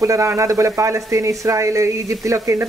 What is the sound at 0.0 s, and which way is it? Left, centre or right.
Speech, right.